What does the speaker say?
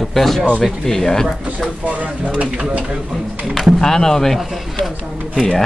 The best over here and over here.